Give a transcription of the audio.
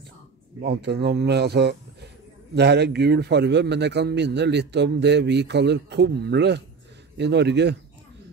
Annet enn om, altså, det her er gul farve, men det kan minne litt om det vi kaller kumle i Norge.